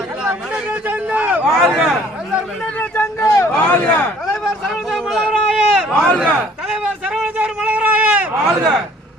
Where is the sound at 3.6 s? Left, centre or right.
Left.